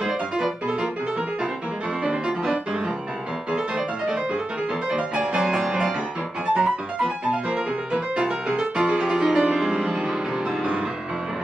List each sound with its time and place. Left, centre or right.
2.0 s music: centre
4.9 s music: right
5.3 s music: centre
8.2 s music: centre